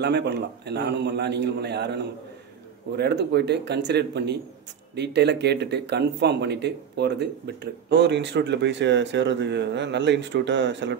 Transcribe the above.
எல்லாமே பண்ணலாம். நானும் பண்ணலாம், நீங்களும் பண்ணலாம், யார் வேணாலும். ஒரு இடத்துக்கு போயிட்டு கன்சிடர் பண்ணி டீட்டெயிலாக கேட்டுட்டு கன்ஃபார்ம் பண்ணிவிட்டு போகிறது பெட்ரு. ஒரு இன்ஸ்டியூட்டில் போய் சேர்றதுக்கு நல்ல இன்ஸ்டியூட்டாக செலக்ட்.